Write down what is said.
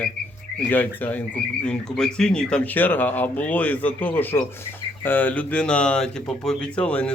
Яйця інкубаційні, і там черга, а було із-за того, що людина, типу, пообіцяла і не